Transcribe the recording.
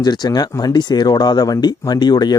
முடிஞ்சிருச்சுங்க. வண்டி சேரோடாத வண்டி. வண்டியுடைய